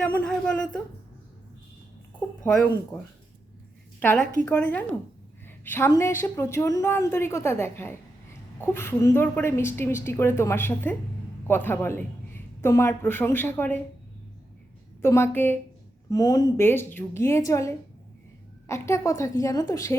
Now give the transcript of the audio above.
কেমন হয় বলো তো? খুব ভয়ঙ্কর। তারা কি করে জানো? সামনে এসে প্রচণ্ড আন্তরিকতা দেখায়, খুব সুন্দর করে মিষ্টি মিষ্টি করে তোমার সাথে কথা বলে, তোমার প্রশংসা করে, তোমাকে মন বেশ জুগিয়ে চলে। একটা কথা কি জানো তো, সেই।